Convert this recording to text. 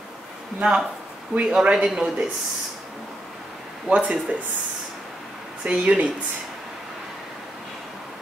Now, we already know this. What is this? It's a unit.